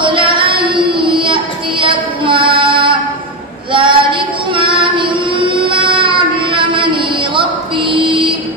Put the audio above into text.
أن يأتيكما ذلكما مما علمني ربي.